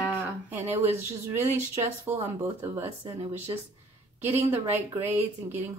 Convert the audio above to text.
And it was just really stressful on both of us, and it was just getting the right grades and getting